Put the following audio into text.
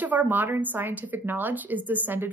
Much of our modern scientific knowledge is descended